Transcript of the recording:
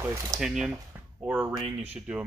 Place a pinion or a ring, you should do a